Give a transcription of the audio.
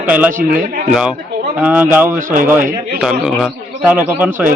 कैलास इंगळे. गाव? गाव सोयगाव आहे. तालुका? तालुका पण सोयगाव.